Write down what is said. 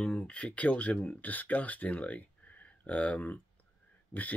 She kills him disgustingly, which